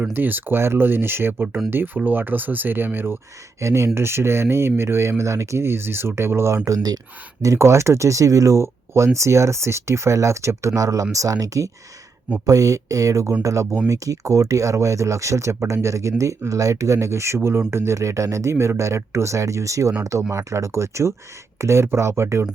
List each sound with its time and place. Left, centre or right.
0.1 s speech: right
3.6 s speech: right
18.5 s speech: right